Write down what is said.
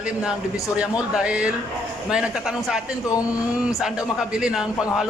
Ng Divisoria Mall dahil may nagtatanong sa atin kung saan daw makabili ng panghalo.